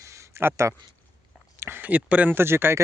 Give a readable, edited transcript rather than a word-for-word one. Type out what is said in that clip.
आता इथपर्यंत जे काय काय.